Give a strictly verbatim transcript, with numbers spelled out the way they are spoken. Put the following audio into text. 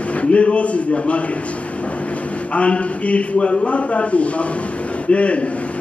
Lagos is their market. And if we allow that to happen, then